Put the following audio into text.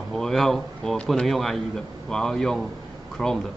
我不能用 IE 的，我要用 Chrome 的。